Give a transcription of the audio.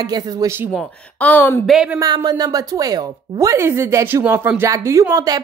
I guess is what she want. Baby mama number 12. What is it that you want from Joc? Do you want that